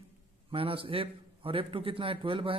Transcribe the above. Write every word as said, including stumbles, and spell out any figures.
Minus F और F two कितना है, ट्वेल्व है।